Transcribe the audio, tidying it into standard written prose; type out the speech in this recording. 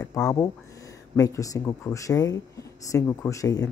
Bobble, make your single crochet, single crochet.